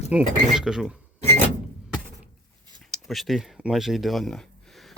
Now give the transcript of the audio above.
Ну, я ж кажу, почти майже ідеально.